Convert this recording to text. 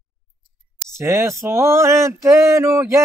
Sê sal tên û.